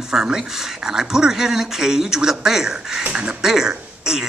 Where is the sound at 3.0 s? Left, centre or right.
Centre.